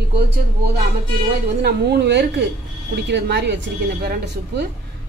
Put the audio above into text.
கொதிச்சது போதும், அமர்த்திடுவோம். இது வந்து நான் 3 பேருக்கு குடிக்கிறது மாதிரி வச்சுருக்கேன் இந்த பிரண்டை சூப்பு.